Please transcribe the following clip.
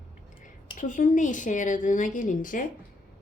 Tuzun ne işe yaradığına gelince,